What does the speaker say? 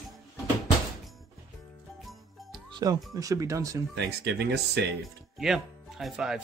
So, it should be done soon. Thanksgiving is saved. Yeah, high five.